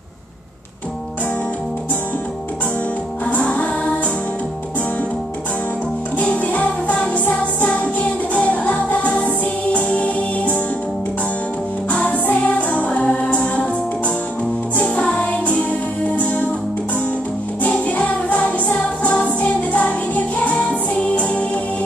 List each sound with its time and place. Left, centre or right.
3.3 s music: left
6.1 s music: left
11.9 s music: left
17.6 s music: left